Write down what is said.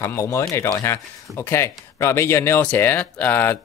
Phẩm mẫu mới này rồi ha. Ok, rồi bây giờ Neo sẽ